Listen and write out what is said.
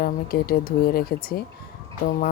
আমি কেটে ধুয়ে রেখেছি। তো।